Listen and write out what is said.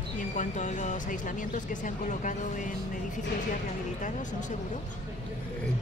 Y en cuanto a los aislamientos que se han colocado en edificios ya rehabilitados, ¿son seguros?